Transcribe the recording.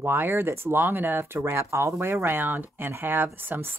Wire that's long enough to wrap all the way around and have some